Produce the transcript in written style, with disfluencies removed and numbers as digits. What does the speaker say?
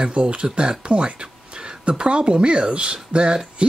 volts at that point. The problem is that